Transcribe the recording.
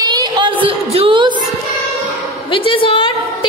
Tea or juice? Which is hot?